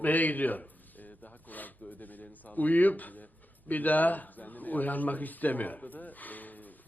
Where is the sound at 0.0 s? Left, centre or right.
Left.